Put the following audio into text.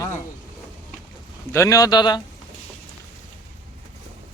धन्यवाद दादा.